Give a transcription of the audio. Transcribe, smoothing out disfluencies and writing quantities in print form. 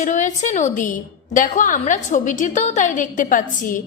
রয়েছে নদী। দেখো, আমরা ছবিটিতেও তাই দেখতে পাচ্ছি।